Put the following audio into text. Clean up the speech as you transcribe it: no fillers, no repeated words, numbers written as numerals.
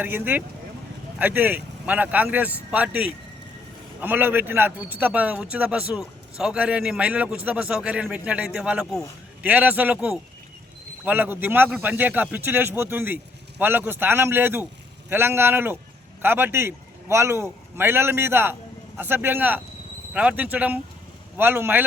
జరిగింది. అయితే మన కాంగ్రెస్ పార్టీ అమల్లో పెట్టిన ఉచిత బస్సు సౌకర్యాన్ని, మహిళలకు ఉచిత బస్సు సౌకర్యాన్ని పెట్టినట్టయితే వాళ్ళకు టీఆర్ఎస్ వాళ్ళకు దిమాకులు పనిచేయక పిచ్చి లేచిపోతుంది. వాళ్ళకు స్థానం లేదు తెలంగాణలో. కాబట్టి వాళ్ళు మహిళల మీద అసభ్యంగా ప్రవర్తించడం, వాళ్ళు మహిళ.